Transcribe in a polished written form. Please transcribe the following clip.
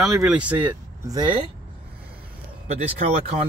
Only really see it there, but this color kind